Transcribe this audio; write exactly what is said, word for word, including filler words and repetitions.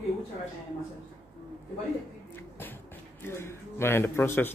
Man, the process.